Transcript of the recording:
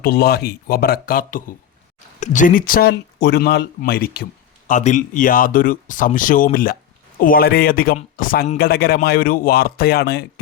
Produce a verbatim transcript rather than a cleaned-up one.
തുല്ലാഹി വബറക്കാത്തുഹു. ജനിച്ചാൽ ഒരു നാൾ മരിക്കും, അതിൽ യാതൊരു സംശയവുമില്ല. വളരെയധികം സങ്കടകരമായൊരു വാർത്തയാണ്.